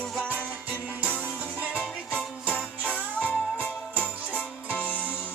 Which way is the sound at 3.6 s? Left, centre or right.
Left.